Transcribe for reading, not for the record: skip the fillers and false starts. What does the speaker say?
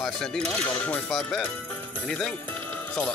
5 cent denom, $1.25 bet. Anything? Saw the